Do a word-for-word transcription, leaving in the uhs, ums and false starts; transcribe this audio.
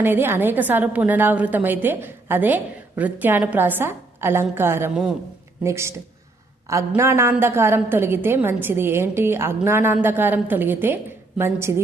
అనేది అనేక సార్లు పునరావృతమైతే అదే వృత్యానుప్రాస అలంకారము. నెక్స్ట్, అజ్ఞానాంధకారం తొలగితే మంచిది. ఏంటి? అజ్ఞానాంధకారం తొలగితే మంచిది.